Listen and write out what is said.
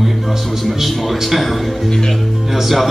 Austin was a much smaller town. Yeah. Now South.